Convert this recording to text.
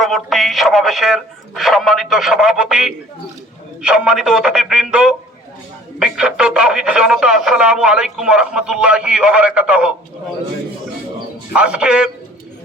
পরবর্তী সমাবেশের সম্মানিত সভাপতি, সম্মানিত অতিথিবৃন্দ, বিক্ষুব্ধ তাওহীদ জনতা, আসসালামু আলাইকুম ওয়া রাহমাতুল্লাহি ওয়া বারাকাতুহু। আজকে